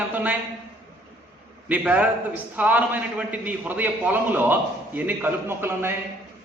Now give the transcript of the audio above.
ఎంత ఉన్నాయి? నీ పెద్ద విస్తారమైనటువంటి నీ హృదయ పొలములో ఎన్ని కలుపు మొక్కలు ఉన్నాయి?